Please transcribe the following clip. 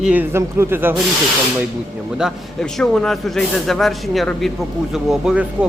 І замкнути, загорітися в майбутньому. Да? Якщо у нас вже йде завершення робіт по кузову, обов'язково.